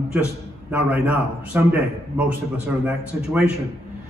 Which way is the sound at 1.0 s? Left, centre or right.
Centre.